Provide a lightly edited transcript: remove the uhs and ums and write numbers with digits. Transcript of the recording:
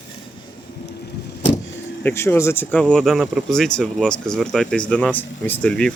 Якщо вас зацікавила дана пропозиція, будь ласка, звертайтесь до нас, місто Львів.